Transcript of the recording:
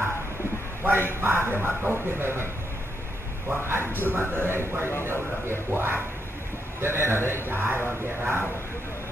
Quay ba cái mặt tốt thì về mình, còn anh Chư Văn Tới anh quay đi đâu là việc của anh, cho nên ở đây chả ai còn thiệt đâu.